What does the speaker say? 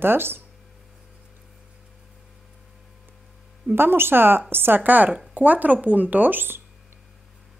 Vamos a sacar 4 puntos.